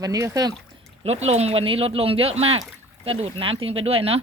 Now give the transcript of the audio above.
วันนี้ก็เพิ่ม ลดลงวันนี้ลดลงเยอะมาก ก็ดูดน้ำทิ้งไปด้วยเนาะ